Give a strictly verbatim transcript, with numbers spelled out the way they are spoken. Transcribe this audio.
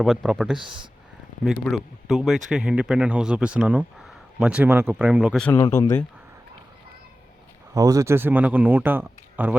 Hyderabad properties. మీకు ఇప్పుడు two B H K independent house చూపిస్తున్నాను. మంచి మనకు ప్రైమ్ లొకేషన్లో ఉంటుంది. హౌస్ వచ్చేసి మనకు నూట అరవై.